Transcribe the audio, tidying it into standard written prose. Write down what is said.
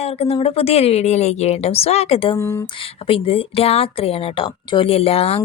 എല്ലാവർക്കും നമ്മുടെ പുതിയൊരു വീഡിയോയിലേക്ക് വീണ്ടും സ്വാഗതം. അപ്പോൾ ഇത് രാത്രിയാണ് കേട്ടോ. ജോലിയെല്ലാം.